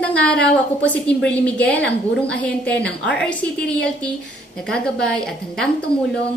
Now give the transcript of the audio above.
Magandang araw, ako po si Timberly Miguel, ang gurong ahente ng RRCT Realty, nagagabay at handang tumulong.